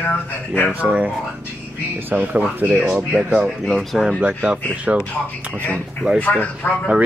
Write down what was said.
You know what I'm saying? It's something coming today, all black out, you know what I'm saying? Blacked out for the show. On some light stuff.